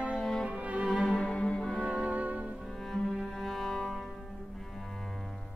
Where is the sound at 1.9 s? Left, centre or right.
Right.